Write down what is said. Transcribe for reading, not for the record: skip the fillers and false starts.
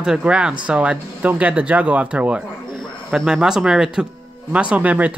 To the ground, so I don't get the juggle afterward. But my muscle memory took